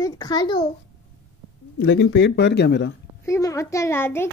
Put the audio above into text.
खा लो। लेकिन पेट भर गया मेरा। फिर माता ला दे।